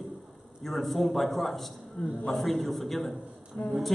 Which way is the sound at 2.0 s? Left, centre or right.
Left.